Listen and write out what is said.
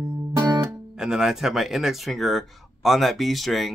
And then I tap my index finger on that B string.